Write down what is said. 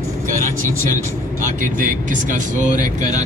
कराची चल आके देख किसका जोर है। कराची।